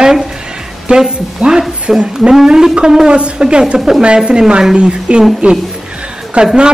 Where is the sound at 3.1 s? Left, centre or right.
Right.